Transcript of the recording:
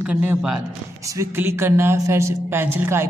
करने के बाद इस पर क्लिक करना है, फिर पेंसिल का।